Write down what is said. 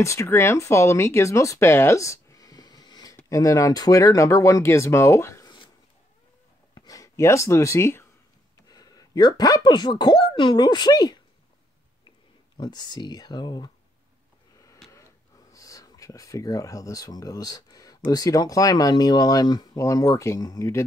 Instagram, follow me, Gizmo Spazz. And then on Twitter, #1 Gizmo. Yes, Lucy. Your papa's recording, Lucy. Let's see how... Try to figure out how this one goes. Lucy, don't climb on me while I'm working. You did